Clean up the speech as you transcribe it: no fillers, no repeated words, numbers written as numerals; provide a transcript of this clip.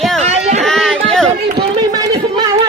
Ayah Mima dan Ibu Mima ini semangat.